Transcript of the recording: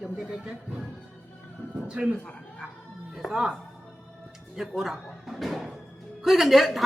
경제백에 젊은 사람이다. 그래서 데리고 오라고. 그러니까 내.